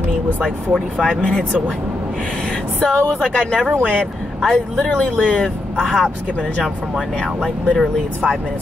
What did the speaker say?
Me was like 45 minutes away. So it was like I never went. I literally live a hop, skip, and a jump from one now. Like literally it's 5 minutes.